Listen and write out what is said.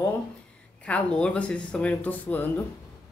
Calor, vocês estão vendo que eu tô suando.